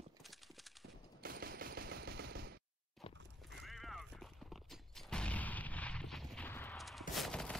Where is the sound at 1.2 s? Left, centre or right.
Right.